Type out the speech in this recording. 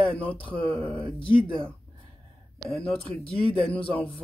Notre guide nous envoie.